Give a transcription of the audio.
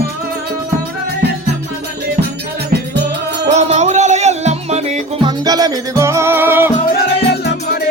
ఓ మౌరల ఎల్లమ్మ నీకు మంగళమిదిగో.